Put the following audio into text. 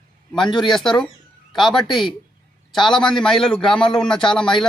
మంజూరు చేస్తారు. కాబట్టి చాలామంది మహిళలు, గ్రామాల్లో ఉన్న చాలా మహిళలు.